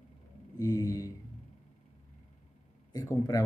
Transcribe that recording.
Y es como para